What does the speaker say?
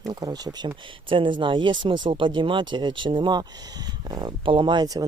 Ну, короче, в общем, це не знаю, є смысл підіймати чи нема. Поламається.